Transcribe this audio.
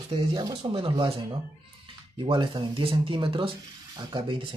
Ustedes ya más o menos lo hacen, ¿no? Igual están en 10 centímetros, acá 20 centímetros.